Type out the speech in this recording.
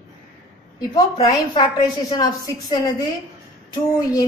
இப்போ prime factorisation of 6 என்னது? 2.